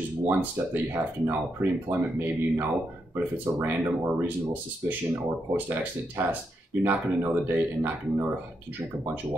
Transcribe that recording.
Is one step that you have to know. Pre-employment, maybe you know, but if it's a random or reasonable suspicion or post-accident test, you're not going to know the date and not going to know to drink a bunch of water.